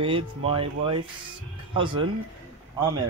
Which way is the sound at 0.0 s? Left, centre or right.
Centre.